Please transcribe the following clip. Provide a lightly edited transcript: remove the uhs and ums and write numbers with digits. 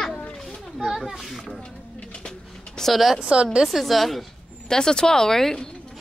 Yeah, put the shoes back. So this is a, that's a 12, right?